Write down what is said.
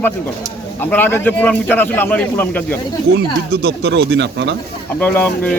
বাতিল করো। আমরা আগের যে পুরান মিটার আছিল, আমরা এই পুরান মিটার দিয়ে দেবো। কোন বিদ্যুৎ দপ্তরের অধীনে আপনারা? আমরা হলাম।